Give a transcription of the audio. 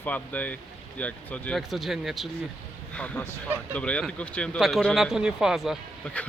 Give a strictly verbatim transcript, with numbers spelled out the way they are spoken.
Fat day, jak co dzień. Jak codziennie, czyli Fat as fuck. Dobra, ja tylko chciałem dodać, ta korona że to nie faza.